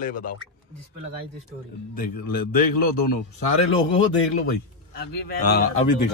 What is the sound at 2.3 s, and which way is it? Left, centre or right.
Speech, left.